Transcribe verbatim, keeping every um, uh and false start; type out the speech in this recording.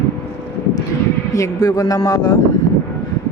Якби вона мала.